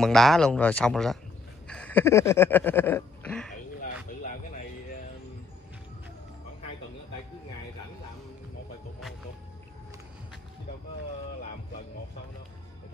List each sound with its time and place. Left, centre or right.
0.0 s speech: centre
1.7 s a sound: centre
4.2 s music: left